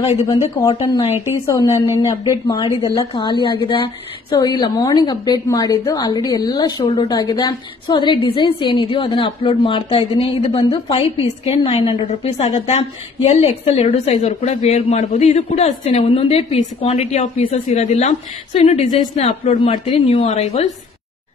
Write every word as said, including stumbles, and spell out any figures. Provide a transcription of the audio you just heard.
ಇದು ಬಂದು cotton nighty. So ನಾನು ನಿನ್ನೆ ಅಪ್ಡೇಟ್ ಮಾಡಿದೆಲ್ಲ ಖಾಲಿ ಆಗಿದೆ. ಸೊ ಇಲ್ಲ, ಮಾರ್ನಿಂಗ್ ಅಪ್ಡೇಟ್ ಮಾಡಿದ್ದು ಆಲ್ರೆಡಿ ಎಲ್ಲ ಸೋಲ್ಡ್ ಔಟ್ ಆಗಿದೆ. ಸೊ ಅದರ ಡಿಸೈನ್ಸ್ ಏನಿದೆಯೋ ಅದನ್ನ ಅಪ್ಲೋಡ್ ಮಾಡ್ತಾ ಇದ್ದೀನಿ. ಇದು ಬಂದು ಫೈವ್ ಪೀಸ್ಗೆ nine hundred rupees ಆಗುತ್ತೆ. ಎಲ್, ಎಕ್ಸೆಲ್ ಎರಡು ಸೈಜ್ ಅವರು ಕೂಡ ವೇರ್ ಮಾಡಬಹುದು. ಇದು ಕೂಡ ಅಷ್ಟೇನೆ, ಒಂದೊಂದೇ piece, quantity of pieces ಇರೋದಿಲ್ಲ. ಸೊ ಇನ್ನು ಡಿಸೈನ್ಸ್ ನ ಅಪ್ಲೋಡ್ ಮಾಡ್ತೀನಿ, ನ್ಯೂ ಅರೈವಲ್ಸ್.